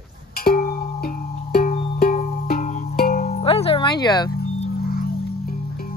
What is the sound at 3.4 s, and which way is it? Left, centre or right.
Music, left.